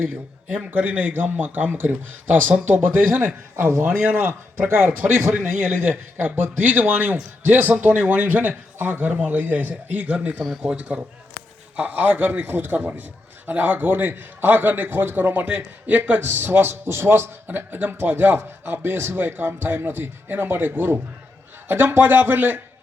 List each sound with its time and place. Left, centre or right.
0.7 s speech: right
5.3 s a man's voice: centre
5.9 s speech: right
11.8 s speech: right
16.2 s a man's voice: right